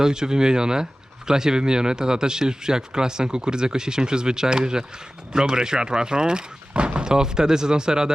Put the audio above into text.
Deutschu wymienione, w klasie wymienione, tata też się już jak w klasce kukurydzę kosiliśmy przyzwyczaił, że dobre światła są. To wtedy co tą seradę.